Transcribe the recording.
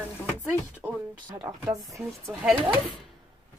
Und Sicht und halt auch, dass es nicht so hell ist.